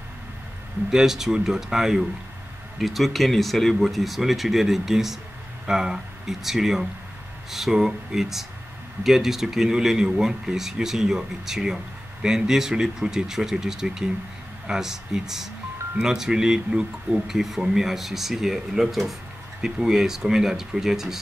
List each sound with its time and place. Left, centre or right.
0.8 s speech: centre